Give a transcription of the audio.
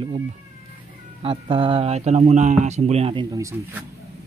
Loob. At ito na muna simbulin natin itong isang ito.